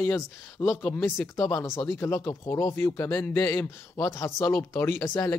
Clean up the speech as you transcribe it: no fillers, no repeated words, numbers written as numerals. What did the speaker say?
لقب mythic طبعا يا صديقي، لقب خرافي وكمان دائم، وهتحصله بطريقة سهلة.